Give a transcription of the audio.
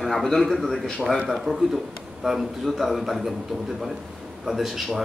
আবেদন করে তাদেরকে সহায়তা, প্রকৃত তারা মুক্তিযোদ্ধা তারা যেন তালিকাভুক্ত হতে পারে, তাদের সে সহায়তা।